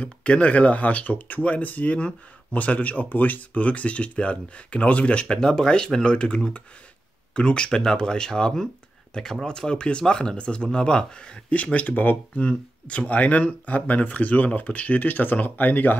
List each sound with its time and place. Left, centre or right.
0.0 s speech: left
11.5 s speech: left
12.4 s speech: left